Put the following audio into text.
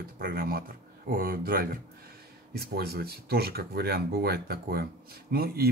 Программатор, драйвер использовать. Тоже как вариант, бывает такое. Ну и